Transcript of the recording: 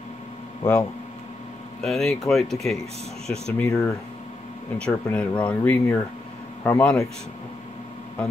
Well, that ain't quite the case. It's just the meter interpreting it wrong, reading your harmonics on